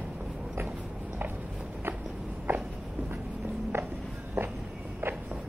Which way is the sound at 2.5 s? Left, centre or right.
Right.